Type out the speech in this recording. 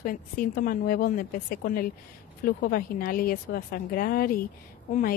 Síntoma nuevo donde empecé con el flujo vaginal y eso de sangrar y oh my.